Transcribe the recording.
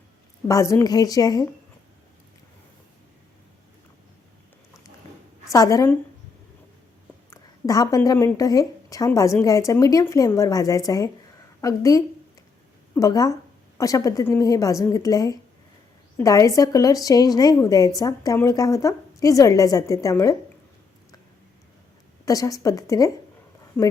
भाजून घ्यायची आहे. साधारण 10-15 मिनटं हे छान भाजून घ्यायचं, मीडियम फ्लेमवर भाजायचं आहे. अगदी बघा अशा पद्धतीने मी हे भाजून घेतले आहे. डाळीचा कलर चेंज नाही होऊ द्यायचा, त्यामुळे काय होतं ती जळल्या जाते, त्यामुळे तशाच पद्धतीने.